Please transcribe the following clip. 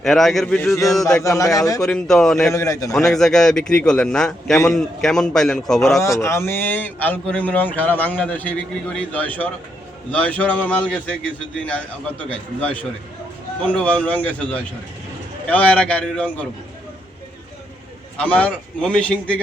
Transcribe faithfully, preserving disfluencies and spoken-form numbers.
এর আগের ভিডিওতে তো দেখলাম ভাই আল করিম তো অনেক অনেক জায়গায় বিক্রি করলেন না, কেমন কেমন পাইলেন খবর আমার- খবর? আমি আল করিম রং সারা বাংলাদেশে বিক্রি করি। যশোর যশোর আমার মাল গেছে কিছুদিন আ- গতকাল যশোরে পনেরো পাউন্ড রং গেছে যশোরে। এও এরা গাড়ির রং করবো। আমার মমি সিং থেকে।